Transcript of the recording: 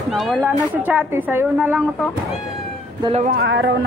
Nawala na si Chati. Sa'yo na lang to. 2 araw na.